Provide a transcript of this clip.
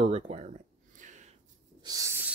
Requirement.